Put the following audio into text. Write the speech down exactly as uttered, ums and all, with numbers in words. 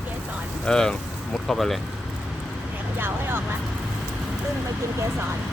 เกสร เออ มุดเข้าไปเลย เนี่ยเขย่าให้ออกละ ผึ้งไปกินเกสร